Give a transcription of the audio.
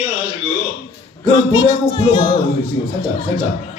지금. 그럼 노래 한 곡 불러봐요. 여기 지금 살짝 살짝.